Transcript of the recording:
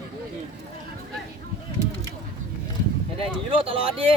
ให้ได้ฮีโร่ตลอดดิ